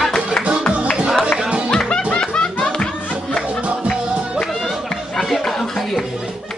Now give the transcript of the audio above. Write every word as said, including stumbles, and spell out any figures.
حقيقة أم خيال؟